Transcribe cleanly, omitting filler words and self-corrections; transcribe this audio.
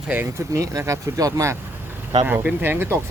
แผงชุดนี้นะครับ สุดยอดมาก ครับผม เป็นแผงกระจก